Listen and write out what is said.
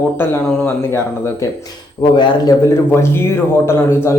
ഹോട്ടലിലാണ് നമ്മൾ വന്ന് കയറുന്നത്. ഓക്കെ, അപ്പോൾ വേറെ ലെവലൊരു വലിയൊരു ഹോട്ടലാണ്.